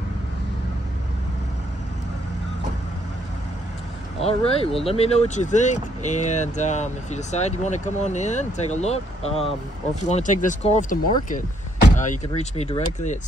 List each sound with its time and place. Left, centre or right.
4.2 s speech: centre